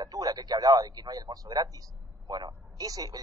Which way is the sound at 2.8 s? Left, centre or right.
Right.